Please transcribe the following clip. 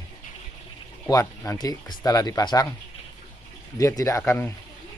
Kuat, nanti setelah dipasang dia tidak akan.